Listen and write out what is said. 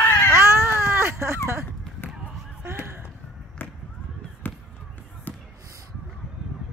Ah!